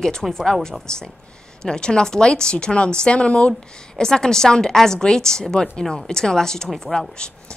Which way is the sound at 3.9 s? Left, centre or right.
Centre.